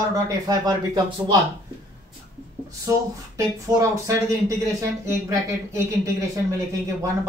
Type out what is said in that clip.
Dot fi bar becomes 1. So take 4 outside the integration, एक bracket एक integration में लिखेंगे 1.